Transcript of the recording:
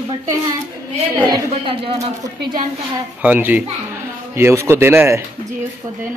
दुपट्टे हैं, ये दुपट्टा जो है ना फुफ्फी जान का है। हाँ जी, ये उसको देना है। जी, उसको देना।